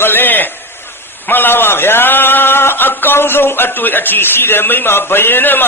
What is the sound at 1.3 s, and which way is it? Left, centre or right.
A man's voice, left.